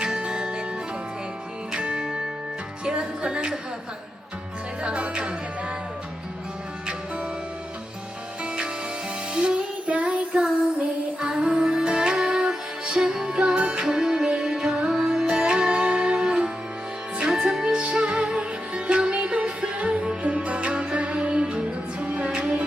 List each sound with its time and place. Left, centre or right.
0.0 s music: right
1.7 s music: right
2.8 s speech: right
4.8 s music: right
9.3 s music: right
11.2 s music: right
13.8 s music: centre
17.5 s music: centre